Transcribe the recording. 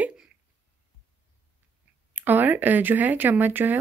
और जो है चम्मच जो है।